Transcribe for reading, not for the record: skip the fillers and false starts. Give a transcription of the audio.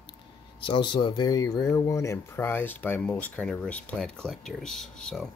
It's also a very rare one and prized by most carnivorous plant collectors. So.